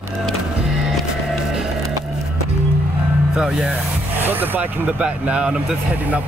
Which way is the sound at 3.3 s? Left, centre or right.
Centre.